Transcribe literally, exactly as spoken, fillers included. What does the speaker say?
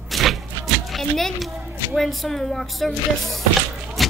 And then when someone walks over this,